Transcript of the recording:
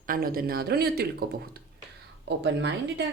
ಅನ್ನೋದನ್ನಾದರೂ ನೀವು ತಿಳ್ಕೊಬಹುದು. Open minded.